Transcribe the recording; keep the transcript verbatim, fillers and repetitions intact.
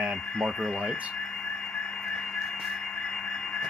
And marker lights.